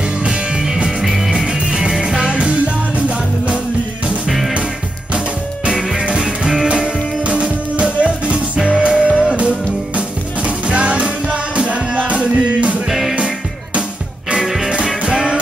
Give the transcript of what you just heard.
La la la la la la. I love you so. La la la la la.